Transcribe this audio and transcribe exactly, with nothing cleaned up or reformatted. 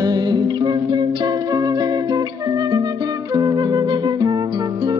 (no speech)